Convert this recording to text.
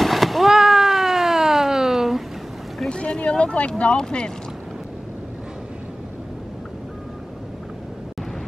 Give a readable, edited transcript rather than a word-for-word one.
Wow! Christian, you look like dolphin.